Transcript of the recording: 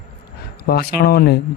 વાસણોને.